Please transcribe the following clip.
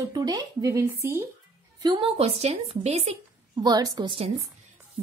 So today we will see few more questions, basic words questions.